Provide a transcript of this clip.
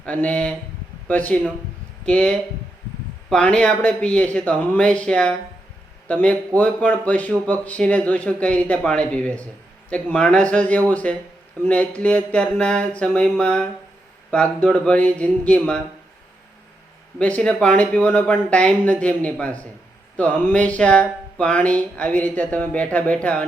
અને પછીનું કે પાણી આપણે પીએ છીએ તો હંમેશા તમે કોઈ પણ પશુ પક્ષીને જોશો કઈ રીતે પાણી પીવે છે. એક માણસ જ એવું છે, એમને એટલી અત્યારના સમયમાં ભાગદોડ ભરી જિંદગીમાં બેસીને પાણી પીવાનો પણ ટાઈમ નથી એમની પાસે. તો હંમેશા પાણી આવી રીતે તમે બેઠા બેઠા.